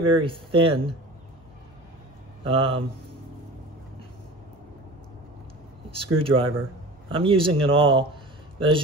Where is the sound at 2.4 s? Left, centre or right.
Centre.